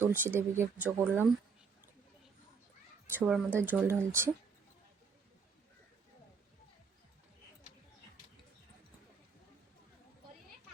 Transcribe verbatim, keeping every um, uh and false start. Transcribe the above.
তুলসী দেবীকে পুজো করলাম, সবার মাথায় জল ঢালছি।